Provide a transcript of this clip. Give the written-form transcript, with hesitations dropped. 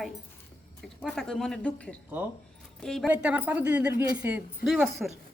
একটা কথা কই মনের দুঃখের। কও। এই বাড়িতে আমার কতদিনের বিয়ে হয়েছে? 2 বছর।